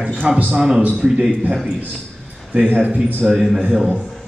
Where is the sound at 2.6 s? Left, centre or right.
Right.